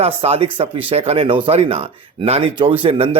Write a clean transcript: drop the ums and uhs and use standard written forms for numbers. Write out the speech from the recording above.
સાદિક સફી શેખ અને નવસારીના નાની ચોવીસે નંદ.